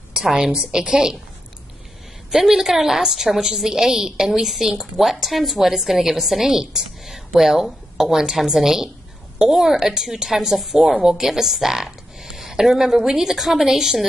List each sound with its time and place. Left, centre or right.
0.2 s a woman's voice: centre
2.3 s a woman's voice: centre